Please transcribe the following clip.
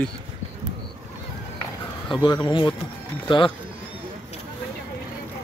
Agora vamos tá.